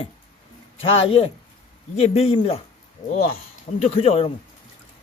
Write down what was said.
자, 이게 메기입니다. 우와, 엄청 크죠, 여러분?